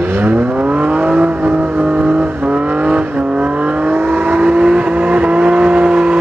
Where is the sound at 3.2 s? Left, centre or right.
Right.